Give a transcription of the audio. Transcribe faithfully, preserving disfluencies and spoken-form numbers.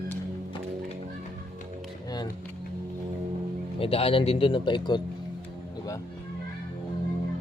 Ayan. May daanan din doon na paikot. Diba?